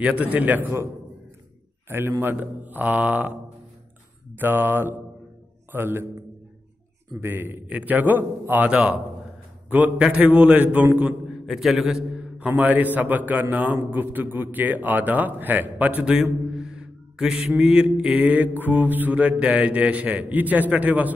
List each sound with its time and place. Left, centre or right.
0.0 s a man's voice: centre
1.9 s a man's voice: right
4.4 s a man's voice: right
7.2 s a man's voice: right
11.4 s a man's voice: centre
12.4 s a man's voice: centre